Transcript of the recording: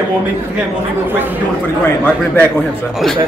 On me, hand on me real quick. I'm doing it for the gram. All right, put it back on him, son. Put it back.